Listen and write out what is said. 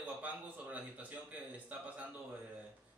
Huapango sobre la situación que está pasando.